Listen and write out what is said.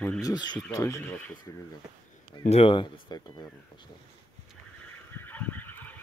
Молодец, что точно. Да, как раз после меня. Да. Стайка, наверное, пошла.